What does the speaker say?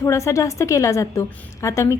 थोडासा जास्त केला जातो. आता मी.